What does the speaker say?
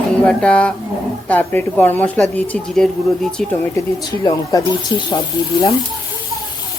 রসুন বাটা, তারপরে একটু গরম মশলা দিয়েছি, জিরের গুঁড়ো দিয়েছি, টমেটো দিয়েছি, লঙ্কা দিয়েছি, সব দিয়ে দিলাম।